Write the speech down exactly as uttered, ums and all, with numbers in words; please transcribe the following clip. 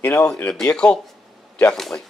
You know, in a vehicle, definitely.